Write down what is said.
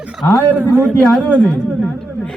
1160.